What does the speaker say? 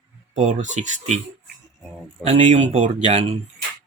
460. Oh, Ano yung 4 dyan?